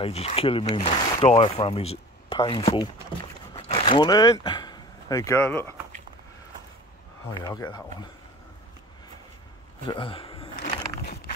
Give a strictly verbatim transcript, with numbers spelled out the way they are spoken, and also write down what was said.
Age is killing me, my diaphragm is painful. Morning. There you go, look. Oh yeah, I'll get that one. Is it, uh...